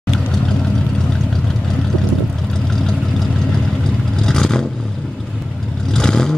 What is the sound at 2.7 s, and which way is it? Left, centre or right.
Vehicle, centre.